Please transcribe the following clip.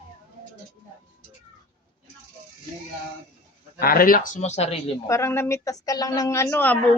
Relax mo sarili mo. Parang namitas ka lang ng ano,